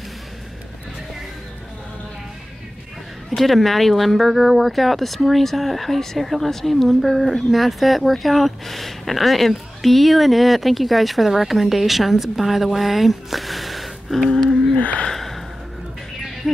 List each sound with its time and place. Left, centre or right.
3.3 s speech: centre
14.8 s gasp: left
15.1 s a sound: centre
16.5 s speech: centre